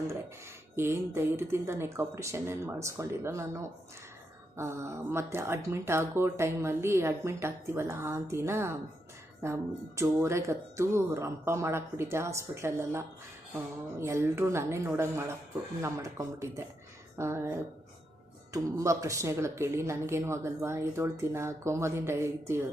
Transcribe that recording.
ಅಂದರೆ ಏನು ಧೈರ್ಯದಿಂದ ನೆಕ್ ಆಪ್ರೇಷನ್ ಏನು ಮಾಡಿಸ್ಕೊಂಡಿಲ್ಲ ನಾನು. ಮತ್ತು ಅಡ್ಮಿಂಟ್ ಆಗೋ ಟೈಮಲ್ಲಿ, ಅಡ್ಮಿಂಟ್ ಆಗ್ತೀವಲ್ಲ ಆ ದಿನ ಜೋರಾಗಿ ಅತ್ತು ರಂಪ ಮಾಡಾಕ್ಬಿಟ್ಟಿದ್ದೆ ಹಾಸ್ಪಿಟ್ಲಲ್ಲೆಲ್ಲ. ಎಲ್ಲರೂ ನಾನೇ ನೋಡೋಂಗೆ ನಾನು ಮಾಡ್ಕೊಂಬಿಟ್ಟಿದ್ದೆ. ತುಂಬ ಪ್ರಶ್ನೆಗಳು ಕೇಳಿ, ನನಗೇನು ಆಗಲ್ವಾ, ಎದ್ದೊಳ್ತೀನ, ಕೋಮಾದಿಂದ ಇದು.